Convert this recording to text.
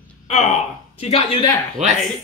Oh, she got you there. What?